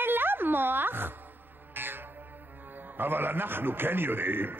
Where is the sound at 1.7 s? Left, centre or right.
Right.